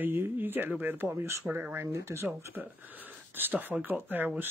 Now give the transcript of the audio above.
You get a little bit at the bottom, you swirl it around and it dissolves. But the stuff I got there was